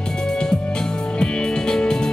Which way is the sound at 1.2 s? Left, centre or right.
Centre.